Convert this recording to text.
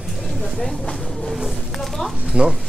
Dzień dobry. Logo? No.